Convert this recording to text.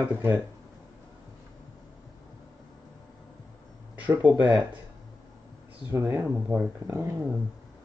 The cut. Triple bat. This is from the animal park. Oh.